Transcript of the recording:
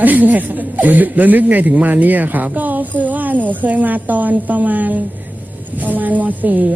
เลยค่ะ แล้วนึกไงถึงมาเนี่ยครับ ก็คือว่าหนูเคยมาตอนประมาณม.4